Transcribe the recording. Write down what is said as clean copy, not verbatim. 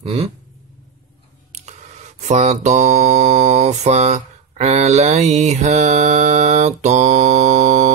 Fatafa 'alaiha.